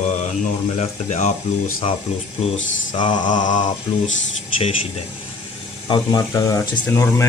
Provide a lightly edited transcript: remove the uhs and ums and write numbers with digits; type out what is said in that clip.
Normele astea de A+, A++, A, A, A+, C și D. Automat aceste norme.